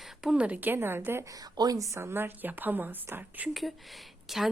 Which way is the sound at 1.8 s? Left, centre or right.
Right.